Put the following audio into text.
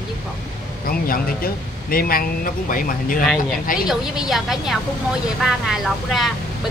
Vi khuẩn. Công nhận thì chứ. Niêm ăn nó cũng bị mà hình như là em thấy. Ví dụ như bây giờ cả nhà phun môi về 3 ngày lột ra.